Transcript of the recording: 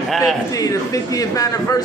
50, the 50th anniversary.